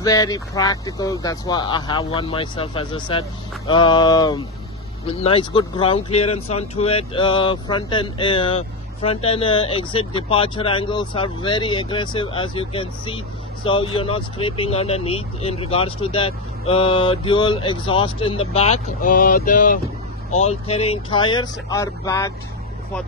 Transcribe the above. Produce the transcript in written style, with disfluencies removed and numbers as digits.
Very practical. That's why I have one myself, as I said. Nice good ground clearance onto it. Front end exit departure angles are very aggressive, as you can see, so you're not scraping underneath in regards to that. Dual exhaust in the back. The all-terrain tires are backed for.